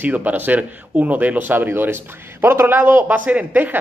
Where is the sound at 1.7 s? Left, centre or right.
Right.